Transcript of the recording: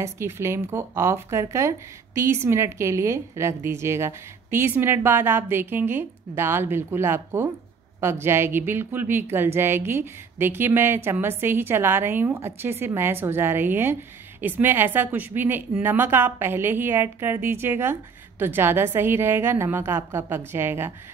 Gas की flame को of कर कर 30 मिनट के लिए रख दीजिएगा। 30 मिनट बाद आप देखेंगे दाल बिल्कुल आपको पक जाएगी, बिल्कुल भी गल जाएगी। देखिए मैं चम्मच से ही चला रही हूँ, अच्छे से मैश हो जा रही है। इसमें ऐसा कुछ भी नहीं, नमक आप पहले ही ऐड कर दीजिएगा तो ज़्यादा सही रहेगा, नमक आपका पक जाएगा।